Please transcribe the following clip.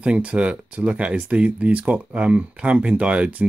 Thing to look at is these got clamping diodes.